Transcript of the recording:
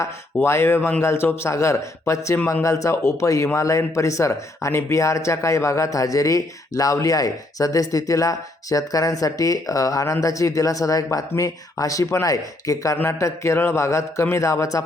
वायव्य बंगालचा उपसागर, पश्चिम बंगालचा उप हिमालयन परिसर आणि बिहारच्या काही भागात हजेरी लावली आहे. सद्यस्थितीला शेतकऱ्यांसाठी आनंदाची दिलासादायक बातमी अशी पण आहे की कर्नाटक, केरळ भागात कमी दाबाचा.